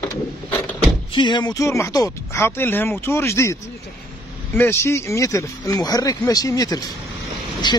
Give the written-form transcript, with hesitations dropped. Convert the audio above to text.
فيها موتور محطوط، حاطين لها موتور جديد ماشي 100,000، المحرك ماشي 100,000.